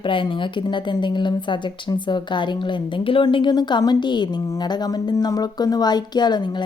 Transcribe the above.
അഭിപ്രായം. നിങ്ങൾക്ക് ഇതിനകത്ത് എന്തെങ്കിലും സജഷൻസോ കാര്യങ്ങളോ എന്തെങ്കിലും ഉണ്ടെങ്കിൽ ഒന്ന് കമൻറ്റ് ചെയ്യ്. നിങ്ങളുടെ കമൻറ്റ് നമ്മളൊക്കെ ഒന്ന് വായിക്കാമല്ലോ. നിങ്ങൾ.